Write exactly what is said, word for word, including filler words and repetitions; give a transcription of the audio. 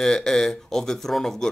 uh, of the throne of God.